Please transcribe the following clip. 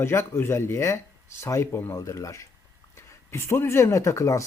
Özelliğe sahip olmalıdırlar. Piston üzerine takılan